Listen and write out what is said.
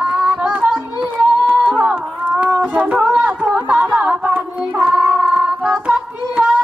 सकियो। सेन्दुरा सुतल पानी घाट सकियो।